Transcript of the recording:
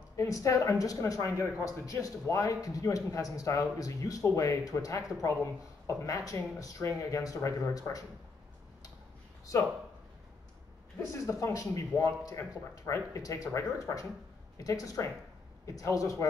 Instead, I'm just going to try and get across the gist of why continuation passing style is a useful way to attack the problem of matching a string against a regular expression. So, this is the function we want to implement, right? It takes a regular expression, it takes a string. It tells us whether